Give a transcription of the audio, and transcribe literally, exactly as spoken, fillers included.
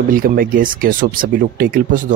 Welcome back guys, कैसे हो आप सभी लोग। टेकल पर।